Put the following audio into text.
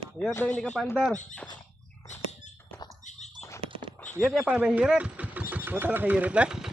Iyat daw, hindi ka paandar. Iyat, ya pa may hirit. Puta, nakahirit na.